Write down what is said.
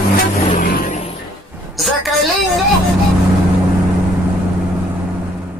Zakalingo.